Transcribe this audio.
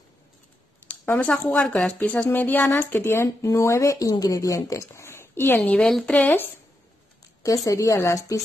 Vamos a jugar con las pizzas medianas que tienen 9 ingredientes. Y el nivel 3, que serían las pizzas